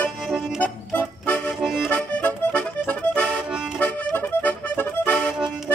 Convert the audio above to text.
(no speech)